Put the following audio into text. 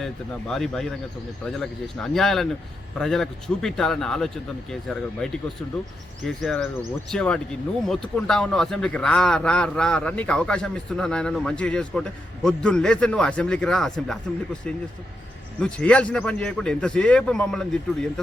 ఎత్తున భారీ బహిరంగ సభని ప్రజలకు చేసిన అన్యాయాలను ప్రజలకు చూపించాలన్న ఆలోచనతో కేసీఆర్ గారు బయటికి వస్తుంటూ, కేసీఆర్ గారు వచ్చేవాటికి నువ్వు మొత్తుకుంటా ఉన్నావు అసెంబ్లీకి రా రా రా రా, నీకు అవకాశం ఇస్తున్నా నాయన, నువ్వు మంచిగా చేసుకుంటే పొద్దున్న లేస్తే నువ్వు అసెంబ్లీకి రా, అసెంబ్లీకి వస్తే ఏం చేస్తావు? నువ్వు చేయాల్సిన పని చేయకుండా ఎంతసేపు మమ్మల్ని తిట్టుడు, ఎంత.